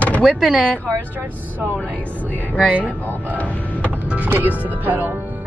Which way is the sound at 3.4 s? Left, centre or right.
Left.